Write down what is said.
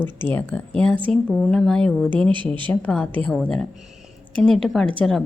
പൂർത്തിയാക്കുക. യാസീൻ പൂർണ്ണമായി ഓതിയതിനു ശേഷം ഫാത്തിഹ ഓതണം. എന്നിട്ട് പടച്ച.